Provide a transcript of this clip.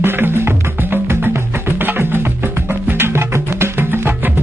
(no speech)